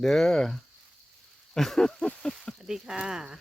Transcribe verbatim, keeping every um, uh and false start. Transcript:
เด้อ สวัสดีค่ะ